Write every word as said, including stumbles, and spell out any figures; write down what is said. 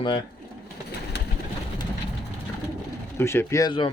Tu się pierzą.